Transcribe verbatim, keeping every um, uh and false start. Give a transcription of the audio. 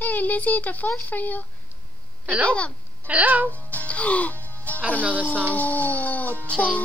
Hey, Lizzie, the phone's for you. Hello? Hello? I don't know this song. Oh, Change.